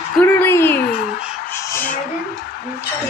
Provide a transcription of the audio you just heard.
Grealish. Günaydın.